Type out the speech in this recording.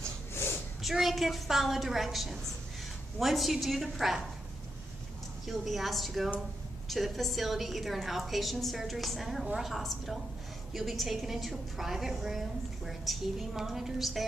Drink it, follow directions. Once you do the prep, you'll be asked to go to the facility, either an outpatient surgery center or a hospital. You'll be taken into a private room where a TV monitor's there.